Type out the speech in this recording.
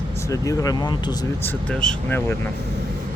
Слідів ремонту звідси теж не видно.